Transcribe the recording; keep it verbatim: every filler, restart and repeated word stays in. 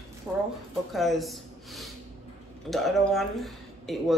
Pro because the other one, it was.